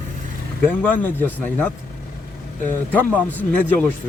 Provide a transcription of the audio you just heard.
Penguen medyasına inat tam bağımsız medya oluşturuyor.